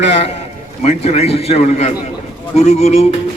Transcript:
కూడా మంచి రైస్ ఇచ్చేవాళ్ళు కాదు. పురుగులు.